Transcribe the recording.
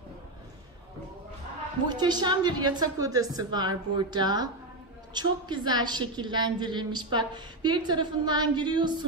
Muhteşem bir yatak odası var burada. Çok güzel şekillendirilmiş. Bak, bir tarafından giriyorsun.